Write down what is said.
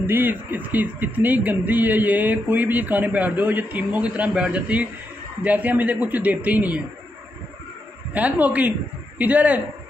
इसकी इतनी गंदी है ये, कोई भी चीज़ खाने बैठ जाओ ये तीमों की तरह बैठ जाती, जैसे हम इसे कुछ देते ही नहीं है। हैं स्मोकी इधर है।